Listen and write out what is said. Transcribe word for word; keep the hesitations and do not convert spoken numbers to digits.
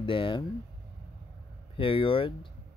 Them, period.